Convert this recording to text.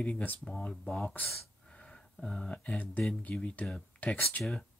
A small box and then give it a texture.